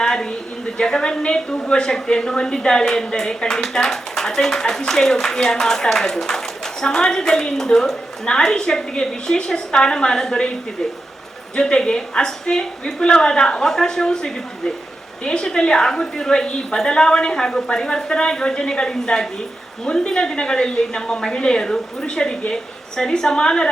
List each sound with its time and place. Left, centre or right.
0.0 s a sound: centre
0.8 s a woman's voice: centre
11.5 s a woman's voice: centre